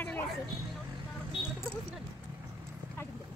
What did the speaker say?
চলে এসেছি।